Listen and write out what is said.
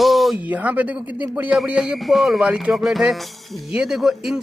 यहाँ पे देखो कितनी बढ़िया बढ़िया ये बॉल वाली चॉकलेट है। ये देखो इन।